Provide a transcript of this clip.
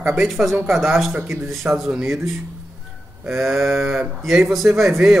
Acabei de fazer um cadastro aqui dos Estados Unidos. E aí você vai ver,